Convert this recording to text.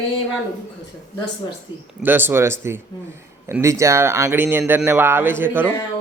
એ વાનું દુખે છે 10 વર્ષથી. 10 વર્ષથી. નીચે આ આંગળીની અંદર ને વા આવે છે ખરો?